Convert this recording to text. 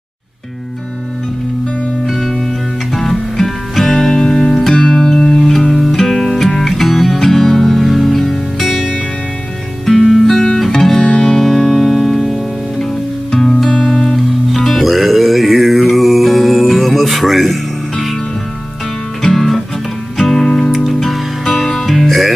Well, you are my friends.